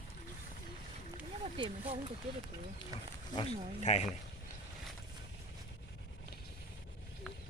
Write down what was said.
เนี่ยบ่เต็มพ่อผมก็เก็บไปเจอ เอาถ่ายให้หน่อย